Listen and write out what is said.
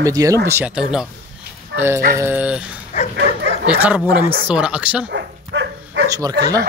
ديالهم باش يعطيونا يقربونا من الصورة أكثر. تبارك الله.